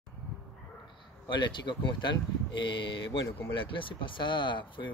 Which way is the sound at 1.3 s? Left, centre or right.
Left.